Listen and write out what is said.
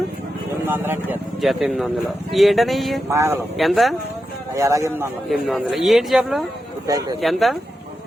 800 అండి జత. జత 800. ఏంటనే ఇవి? మాగలు. ఎంత? అవి అలాగే 800. 800. ఏంటి చేపలు? ఎంత?